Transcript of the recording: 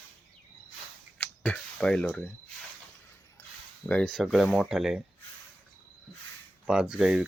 पहिलं रे गाई सगळ्या मोठाले, पाच गाई.